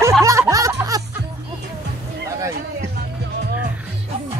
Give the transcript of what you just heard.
Takay.